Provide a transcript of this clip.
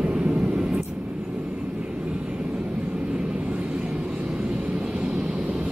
(no speech)